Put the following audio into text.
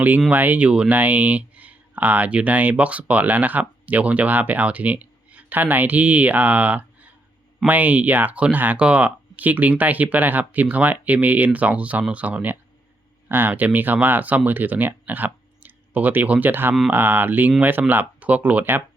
ลิงก์ไว้อยู่ใน Blogspot แล้วนะครับ เดี๋ยวผมจะพาไปเอาทีนี้ ถ้าไหนที่ ไม่อยากค้นหาก็คลิกลิงก์ใต้คลิปก็ได้ครับ พิมพ์คำว่า MAN 20212แบบเนี้ย จะมีคำว่าซ่อมมือถือตรงเนี้ยนะครับ ปกติผมจะทำลิงก์ไว้สำหรับพวกโหลดแอป